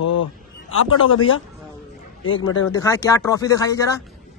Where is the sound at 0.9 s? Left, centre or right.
Left.